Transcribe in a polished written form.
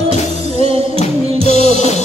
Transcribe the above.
내밀어.